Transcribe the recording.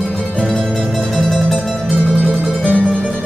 (no speech)